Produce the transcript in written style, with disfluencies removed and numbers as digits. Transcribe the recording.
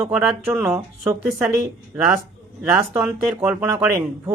করার জন্য শক্তিশালী রাজতন্ত্রের কল্পনা করেন।